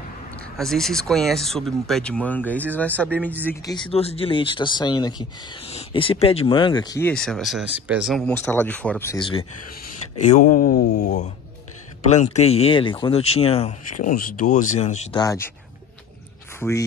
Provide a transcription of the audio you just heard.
Às vezes vocês conhecem sobre um pé de manga aí, vocês vão saber me dizer o que que é esse doce de leite que tá saindo aqui. Esse pé de manga aqui, esse pezão, vou mostrar lá de fora pra vocês verem. Eu plantei ele quando eu tinha, acho que uns 12 anos de idade. Fui